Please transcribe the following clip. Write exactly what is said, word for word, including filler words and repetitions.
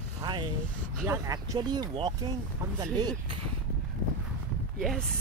Hi, we are actually walking on the lake. Yes.